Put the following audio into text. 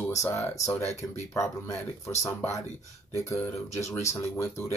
Suicide. So that can be problematic for somebody that could have just recently went through that.